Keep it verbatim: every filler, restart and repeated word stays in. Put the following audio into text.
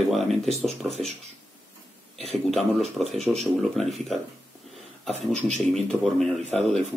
Adecuadamente estos procesos. Ejecutamos los procesos según lo planificado. Hacemos un seguimiento pormenorizado del